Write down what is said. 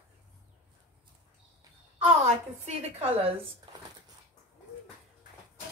Oh, I can see the colours.